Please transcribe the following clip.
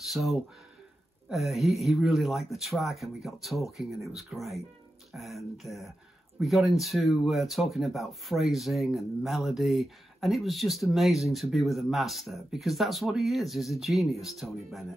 So he really liked the track, and we got talking, and it was great. And we got into talking about phrasing and melody, and it was just amazing to be with a master, because that's what he is. He's a genius, Tony Bennett.